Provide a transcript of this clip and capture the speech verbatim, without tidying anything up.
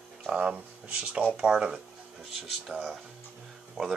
Um, it's just all part of it. It's just uh, whether